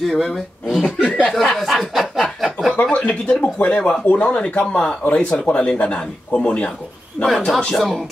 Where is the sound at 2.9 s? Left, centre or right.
Left.